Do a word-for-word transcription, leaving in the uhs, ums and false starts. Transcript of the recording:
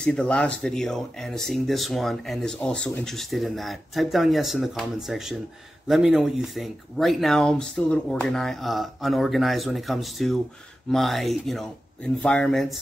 See the last video and is seeing this one and is also interested in that? Type down yes in the comment section. Let me know what you think. Right now, I'm still a little organi- uh, unorganized when it comes to my, you know, environment.